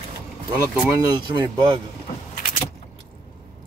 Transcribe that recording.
Roll up the windows, too many bugs.